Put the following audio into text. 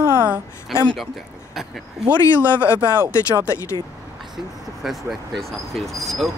I'm not a doctor. What do you love about the job that you do? I think it's the first workplace I feel so